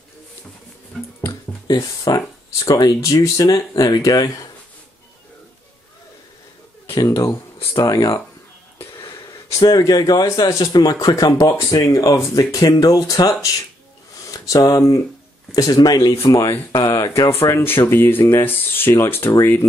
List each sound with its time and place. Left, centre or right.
1.7 s speech: left
7.1 s speech: left
7.7 s speech: left
8.9 s wheeze: left
9.6 s speech: left
12.6 s speech: left
15.5 s speech: left
16.7 s a sound: left
17.3 s speech: left